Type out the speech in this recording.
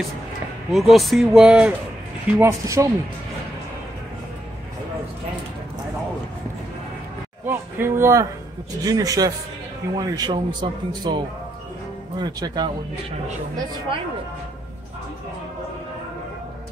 We'll go see what he wants to show me. Well, here we are with the junior chef. He wanted to show me something, so we're gonna check out what he's trying to show me. Let's find it.